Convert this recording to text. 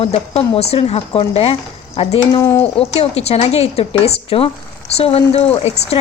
ದಪ್ಪ ಮೊಸರನ್ನ ಹಾಕ್ಕೊಂಡೆ. ಅದೇನು ಓಕೆ ಓಕೆ, ಚೆನ್ನಾಗೇ ಇತ್ತು ಟೇಸ್ಟು. ಸೊ ಒಂದು ಎಕ್ಸ್ಟ್ರಾ.